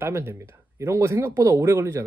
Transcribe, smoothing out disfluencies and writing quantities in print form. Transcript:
따면 됩니다. 이런 거 생각보다 오래 걸리지 않아요.